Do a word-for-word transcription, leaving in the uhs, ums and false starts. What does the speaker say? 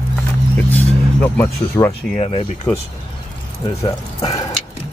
It's not much is rushing out there because there's that.